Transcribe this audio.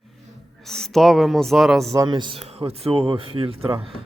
Ставимо зараз замість оцього фільтра.